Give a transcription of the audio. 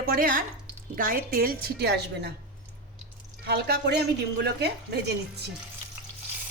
পরে আর গায়ে তেল ছিটে আসবে না। হালকা করে আমি ডিমগুলোকে ভেজে নিচ্ছি।